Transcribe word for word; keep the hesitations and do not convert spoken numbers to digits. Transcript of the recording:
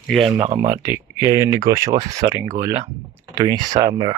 Yan mga kamatik, yan yung negosyo ko sa Saranggola tuwing summer.